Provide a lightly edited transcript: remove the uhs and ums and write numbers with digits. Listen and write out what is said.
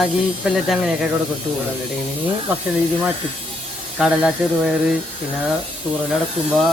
Ragi pellet അങ്ങനെയൊക്കെ ആയിട്ട് കൊടുക്കും. ടൂറിന്റെ ടൈമിന് ഭക്ഷണ രീതി മാറ്റും. കടല, ചെറുപയർ, പിന്നെ ടൂറിലടക്കുമ്പോൾ.